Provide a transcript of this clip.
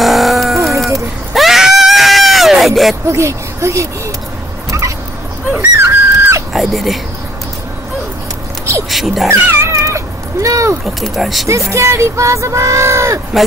Oh, I did it. I did. Okay, okay. I did it. She died. No. Okay, guys, she died. This can't be possible. My